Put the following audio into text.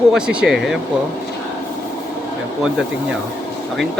Po kasi siya eh. Ayan po. Ayan po ang dating niya. Oh. Laking.